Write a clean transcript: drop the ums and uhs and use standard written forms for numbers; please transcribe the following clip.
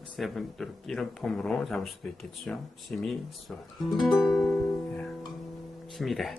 7 이런 폼으로 잡을 수도 있겠죠. 시미, 솔, 예. 시미레.